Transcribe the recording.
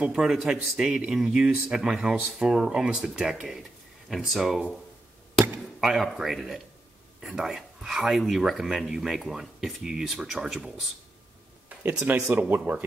Prototype stayed in use at my house for almost a decade, and so I upgraded it. And I highly recommend you make one if you use rechargeables. It's a nice little woodworking